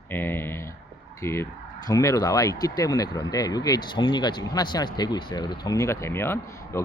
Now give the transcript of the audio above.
그 경매로 나와 있기 때문에 그런데, 요게 이제 정리가 지금 하나씩 하나씩 되고 있어요. 그래서 정리가 되면.